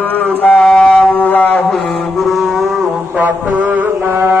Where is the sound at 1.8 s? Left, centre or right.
Centre.